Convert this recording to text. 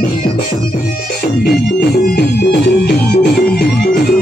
(no speech)